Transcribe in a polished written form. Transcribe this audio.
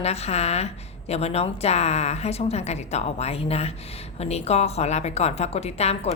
นะคะ เดี๋ยววันน้องจะให้ช่องทางการติดต่อเอาไว้นะ วันนี้ก็ขอลาไปก่อนฝากกดติดตามกด